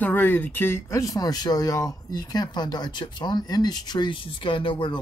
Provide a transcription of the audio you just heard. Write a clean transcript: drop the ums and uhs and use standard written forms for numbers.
Not ready to keep. I just want to show y'all, you can't find iChips on in these trees. You just gotta know where to